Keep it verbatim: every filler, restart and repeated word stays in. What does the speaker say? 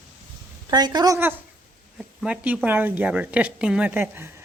Try કરો. માટી પણ આવી ગયા આપણે ટેસ્ટિંગ માટે.